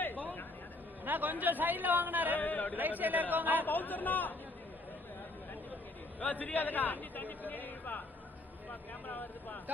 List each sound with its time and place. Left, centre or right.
0.0 s a sound: left
1.0 s speech: right
2.3 s a man's voice: left
2.7 s speech: right
3.6 s a man's voice: left
6.1 s a man's voice: left
9.0 s a man's voice: left